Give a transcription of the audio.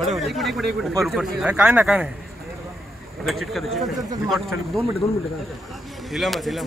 ऊपर ऊपर. काय ना, काय नाही, चिटका. 2 मिनिटं, 2 मिनिटं. हिला मत, हिला.